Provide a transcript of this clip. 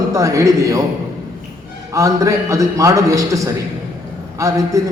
ಅಂತ ಹೇಳಿದೆಯೋ ಅಂದರೆ ಅದು ಮಾಡೋದು ಎಷ್ಟು ಸರಿ? ಆ ರೀತಿ.